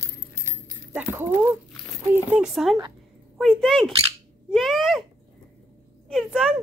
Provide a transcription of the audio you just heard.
That cool? What do you think, son? What do you think? Yeah? Get it, son?